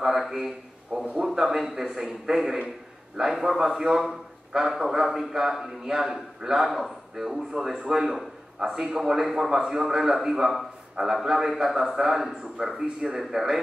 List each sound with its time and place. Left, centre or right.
0.0 s a sound: centre
1.1 s a man's voice: centre
11.8 s a man's voice: centre
12.1 s a man's voice: centre